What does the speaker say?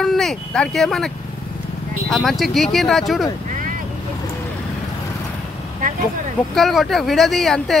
ఉన్నాయి దానికి ఏమన్నా ఆ మంచి గీకిన్ రా చూడు. ముక్కలు కొట్టి విడది అంతే.